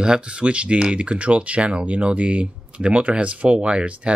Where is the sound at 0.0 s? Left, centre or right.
Right.